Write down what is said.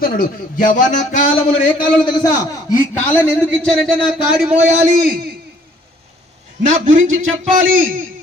యవన కాలములో ఏ కాలంలో తెలుసా? ఈ కాలాన్ని ఎందుకు ఇచ్చానంటే నా కాడి మోయాలి, నా గురించి చెప్పాలి.